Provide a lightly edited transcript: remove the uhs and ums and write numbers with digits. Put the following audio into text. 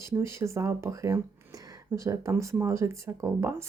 Смачнющі запахи. Вже там смажиться ковбаска.